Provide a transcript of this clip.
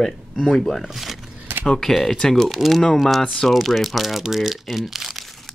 Muy bueno. Ok, tengo uno más sobre para abrir en.